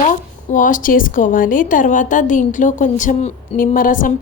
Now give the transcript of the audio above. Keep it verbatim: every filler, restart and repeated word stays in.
Wash చేసుకోవాలి. తర్వాత దీంట్లో కొంచెం నిమ్మరసం.